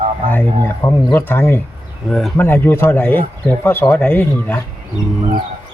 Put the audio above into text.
ไอ้เนี่ยของรถถังนี่ เออ มันอายุเท่าไหร่เกิดพศใดนี่นะ อืม